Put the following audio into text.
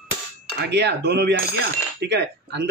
आ गया, दोनों भी आ गया, ठीक है। अंदर।